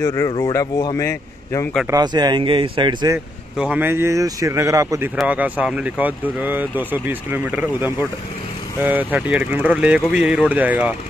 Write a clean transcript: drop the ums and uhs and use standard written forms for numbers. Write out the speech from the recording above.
जो रोड है वो हमें जब हम कटरा से आएंगे इस साइड से तो हमें ये जो श्रीनगर आपको दिख रहा होगा सामने लिखा हो 220 किलोमीटर, उधमपुर 38 किलोमीटर, और लेह को भी यही रोड जाएगा।